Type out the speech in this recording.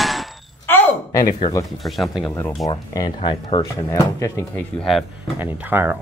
Oh! And if you're looking for something a little more anti-personnel, just in case you have an entire